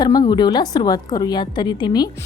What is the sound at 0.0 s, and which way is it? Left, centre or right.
A woman's voice, centre.